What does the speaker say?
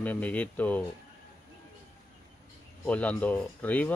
Mi amiguito Orlando Rivas.